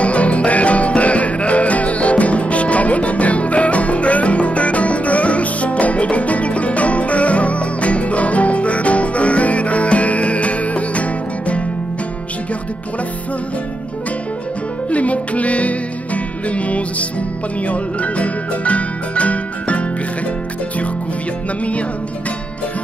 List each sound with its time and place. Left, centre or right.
0.0 s music: left
14.9 s music: left